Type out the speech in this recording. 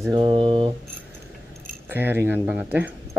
Kayak ringan banget ya.